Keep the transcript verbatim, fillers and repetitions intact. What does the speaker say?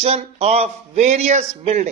Of various buildings.